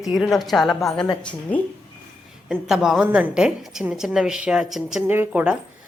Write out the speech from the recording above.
తీరు నాకు చాలా బాగా నచ్చింది. ఎంత బాగుందంటే చిన్న చిన్నవి కూడా.